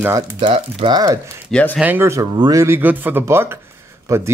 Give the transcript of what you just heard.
Not that bad. Yes, hangers are really good for the buck, but